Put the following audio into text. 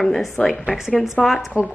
From this like Mexican spot. It's called